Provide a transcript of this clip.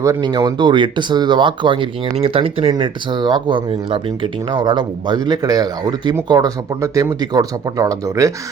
நீங்கள் வந்து ஒரு 8% வாக்கு வாங்கியிருக்கீங்க, நீங்கள் தனித்து நின்று 8% வாக்கு வாங்குவீங்களா அப்படின்னு கேட்டிங்கன்னா அவரால் பதிலே கிடையாது. அவர் திமுகவோட சப்போர்ட்டில், தேமுதிகவோட சப்போர்ட்டில் வளர்ந்தவர்.